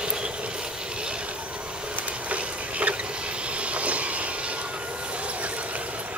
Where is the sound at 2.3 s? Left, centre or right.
Right.